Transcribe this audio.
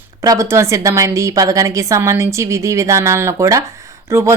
ప్రభుత్వం సిద్ధమైంది. ఈ పథకానికి సంబంధించి విధి విధానాలను కూడా రూపొందించారు.